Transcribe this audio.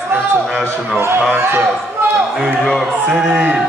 International Contest in New York City.